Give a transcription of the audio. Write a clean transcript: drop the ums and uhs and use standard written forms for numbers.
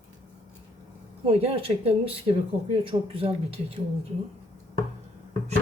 Ama gerçekten mis gibi kokuyor. Çok güzel bir kek oldu.